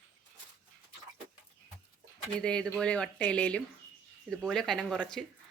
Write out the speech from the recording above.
ഇനി ഇതുപോലെ വട്ടയിലയിലും ഇതുപോലെ കനം കുറച്ച്.